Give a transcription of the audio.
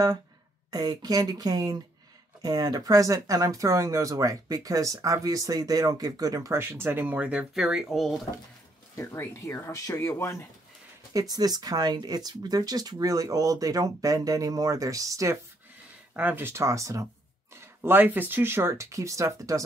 A candy cane, and a present, and I'm throwing those away because obviously they don't give good impressions anymore. They're very old. Here, right here, I'll show you one. It's this kind. They're just really old. They don't bend anymore. They're stiff. I'm just tossing them. Life is too short to keep stuff that doesn't